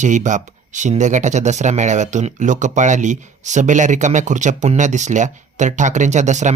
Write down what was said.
बाप, शिंदे गटाच्या दसरा मेळाव्यातून लोकं पळाली, सभेला रिकाम्या खुर्च्या पुन्हा दिसल्या, तर ठाकरेंच्या दसरा.